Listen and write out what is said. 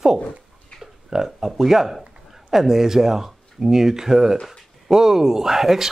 4. So up we go. And there's our new curve. Whoa, x.